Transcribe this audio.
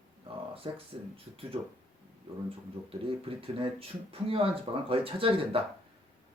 색슨, 주트족 이런 종족들이 브리튼의 풍요한 지방을 거의 차지하게 된다.